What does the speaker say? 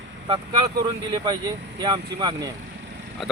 तात्काळ करून दिले पाहिजे, ही आमची मागणी आहे. आता.